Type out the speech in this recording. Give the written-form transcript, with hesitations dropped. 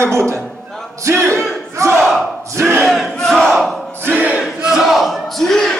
Бути? Дзідзьо! Дзідзьо! Дзідзьо! Дзідзьо!